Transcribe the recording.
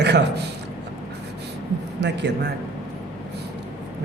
นะครับ น่าเกลียดมาก